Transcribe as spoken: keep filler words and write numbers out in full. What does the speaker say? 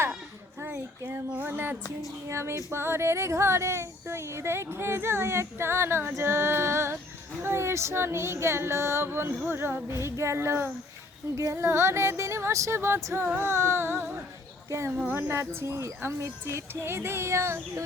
High কেমন আছি আমি পরের ঘরে, তুই দেখে যায় একটা নজর। হাই শনি গেল বন্ধু রবি গেল, গেল রে দিন মাসে বছর। কেমন আছি আমি চিঠি দিয়া তুই।